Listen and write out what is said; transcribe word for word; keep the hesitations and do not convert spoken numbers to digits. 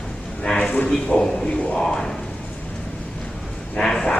นายพุทธิพงศ์ผิวอ่อน นางสาว